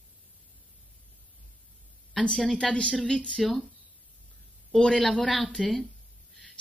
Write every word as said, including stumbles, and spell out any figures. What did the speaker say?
Anzianità di servizio? Ore lavorate?